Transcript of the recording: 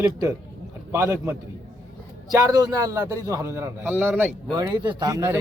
Collector आणि पालकमंत्री 4 दिवस नाही आला ना तरी इथून हलून येणार नाही. हलणार नाही. बॉडी इथंच थांबणार.